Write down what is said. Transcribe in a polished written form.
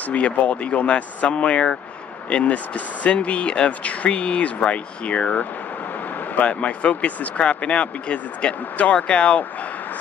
To be a bald eagle nest somewhere in this vicinity of trees right here, but my focus is crapping out because it's getting dark out.